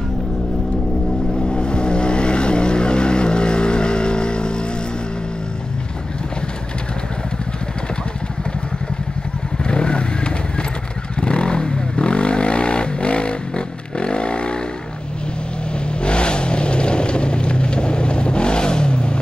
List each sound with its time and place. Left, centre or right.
1.5 s vehicle: left
9.6 s vehicle: left
16.0 s vehicle: left